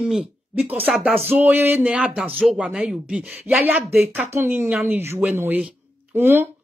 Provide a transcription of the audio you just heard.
Me because adazo ne adazo wa na you be. Yaya de carton ni nyani you no e.